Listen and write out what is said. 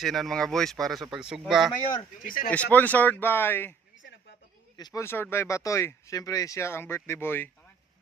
Sinan mga boys para sa pagsugba. Mayor. Sponsored by Batoy. Siyempre siya ang birthday boy.